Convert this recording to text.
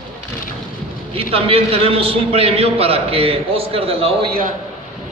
Y también tenemos un premio para que Oscar de la Hoya.